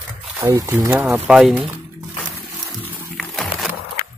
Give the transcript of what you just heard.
ID-nya apa ini?